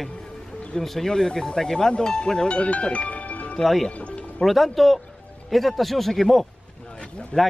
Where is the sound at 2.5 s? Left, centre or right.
Left.